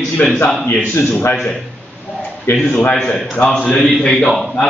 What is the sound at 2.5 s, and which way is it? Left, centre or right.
Speech, left.